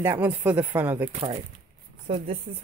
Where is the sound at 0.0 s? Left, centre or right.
Centre.